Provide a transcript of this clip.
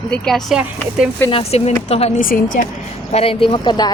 Hindi kasya. Ito yung pinasimentohan ni Cynthia para hindi makadaan.